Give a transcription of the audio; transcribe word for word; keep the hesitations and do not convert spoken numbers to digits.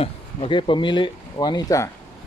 Okey, pemilik wanita.